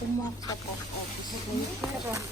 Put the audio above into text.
Umakta post office later.